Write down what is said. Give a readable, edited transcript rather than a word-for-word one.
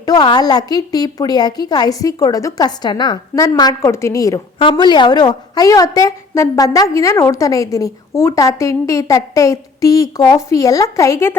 ಹಾಲು ಹಾಕಿ ಟೀ ಪುಡಿ ಹಾಕಿ ಕಾಯಿಸಿ ಕೊಡೋದು ಕಷ್ಟನಾ? ನಾನು ಮಾಡ್ಕೊಡ್ತೀನಿ ಇರು. ಅಮೂಲ್ಯ ಅವರು, ಅಯ್ಯೋ ಅತ್ತೆ, ನಾನು ಬಂದಾಗಿಂದ ನೋಡ್ತಾನೆ ಇದ್ದೀನಿ, ಊಟ ತಿಂಡಿ ತಟ್ಟೆ ಟೀ ಕಾಫಿ ಎಲ್ಲ ಕೈಗೆ.